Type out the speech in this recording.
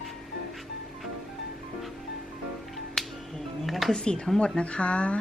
นี่ก็คือสีทั้งหมดนะคะ